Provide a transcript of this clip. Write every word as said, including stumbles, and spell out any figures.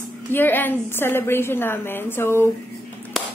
Year-end celebration namin. So,